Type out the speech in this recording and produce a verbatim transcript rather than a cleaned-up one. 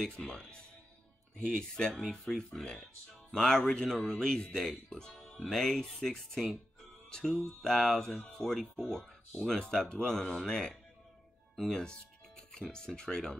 Six months. He set me free from that. My original release date was May sixteenth, two thousand forty-four. We're gonna stop dwelling on that. We're gonna concentrate on